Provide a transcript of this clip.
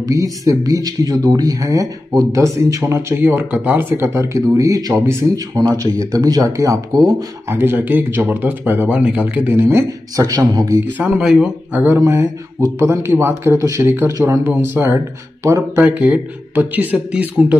बीज से बीज की जो दूरी है वो 10 इंच होना चाहिए और कतार से कतार की दूरी 24 इंच होना चाहिए, तभी जाके आपको आगे जाके एक जबरदस्त पैदावार निकाल के देने में सक्षम होगी। किसान भाइयों, अगर मैं उत्पादन की बात करें तो श्रीकर 9459 पर पैकेट 25 से 30 क्विंटल।